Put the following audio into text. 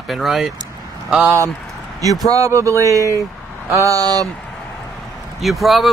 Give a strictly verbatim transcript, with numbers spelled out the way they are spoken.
Right? Um, you probably, um, you probably.